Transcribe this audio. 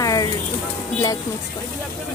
আর black mix করা।